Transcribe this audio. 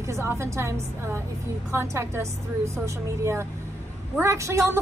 Because oftentimes if you contact us through social media, we're actually on the